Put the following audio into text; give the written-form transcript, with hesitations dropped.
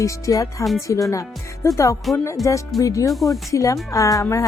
বৃষ্টি আর থামছিল না। তো তখন জাস্ট ভিডিও করছিলাম, আমার।